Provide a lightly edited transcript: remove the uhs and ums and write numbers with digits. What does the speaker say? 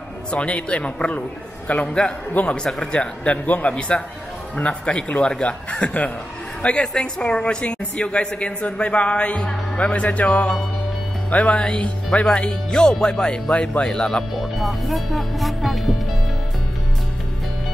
Soalnya itu emang perlu. Kalau enggak, gue nggak bisa kerja dan gue nggak bisa menafkahi keluarga. Oke guys, thanks for watching. See you guys again soon. Bye bye. Bye bye Secho. Bye bye. Bye bye. Yo, bye bye. Bye bye Lalaport. 入れてください。